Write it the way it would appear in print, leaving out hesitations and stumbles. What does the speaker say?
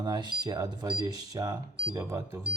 12 a 20 kW.